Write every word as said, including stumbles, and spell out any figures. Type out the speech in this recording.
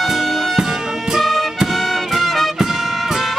(no speech)